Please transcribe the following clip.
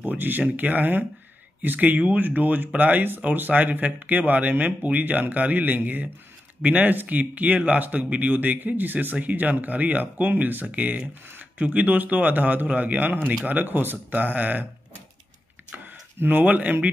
Position क्या है, इसके use, dose, price और साइड इफेक्ट के बारे में पूरी जानकारी लेंगे। बिना स्किप किए लास्ट तक वीडियो देखें जिसे सही जानकारी आपको मिल सके, क्योंकि दोस्तों आधा अधूरा ज्ञान हानिकारक हो सकता है। Novel MD।